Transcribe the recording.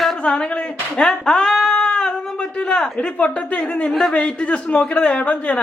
സാധനങ്ങള്. അതൊന്നും പറ്റൂല. എടി പൊട്ടത്തി, ഇത് നിന്റെ വെയിറ്റ് ജസ്റ്റ് നോക്കിയത് ഏടോൺ ചെയ്യണ.